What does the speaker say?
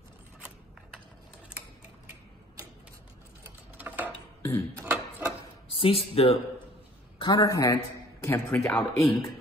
Since the counterhead can print out ink,